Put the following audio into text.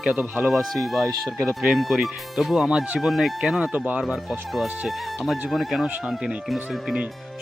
এত ভালোবাসি বা ঈশ্বরকে এত প্রেম করি, তবু আমার জীবনে কেন এত বারবার কষ্ট আসছে, আমার জীবনে কেন শান্তি নেই? কিন্তু তিনি